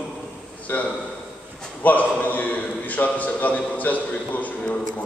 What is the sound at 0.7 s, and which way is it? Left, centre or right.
A man's voice, left.